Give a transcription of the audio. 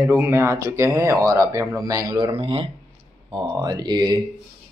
Room में आ चुके हैं और अभी हम लोग मैंगलोर में हैं और ये।